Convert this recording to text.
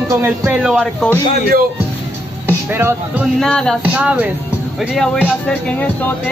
Con el pelo arcoíris. Cambio. Pero tú nada sabes. Hoy día voy a hacer que en esto te